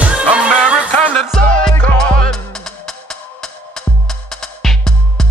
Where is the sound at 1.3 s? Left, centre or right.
Centre.